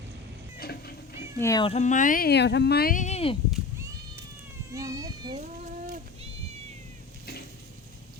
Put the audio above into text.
แอวทำไมแอวทำไม แอวไม่เถอะ